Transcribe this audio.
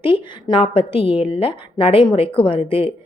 1947 நடைமுறைக்கு வருது.